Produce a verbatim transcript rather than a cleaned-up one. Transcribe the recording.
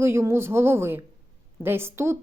Йому з голови. Десь тут.